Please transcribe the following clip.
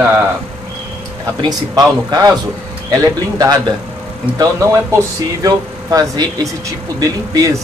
A principal no caso, ela é blindada. Então não é possível fazer esse tipo de limpeza.